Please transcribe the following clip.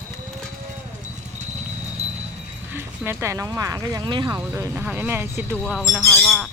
แม้แต่น้องหมาก็ยังไม่เห่าเลยนะคะแม่ๆคิดดูเอานะคะว่า